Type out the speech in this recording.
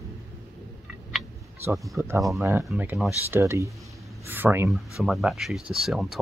So I can put that on there and make a nice sturdy frame for my batteries to sit on top.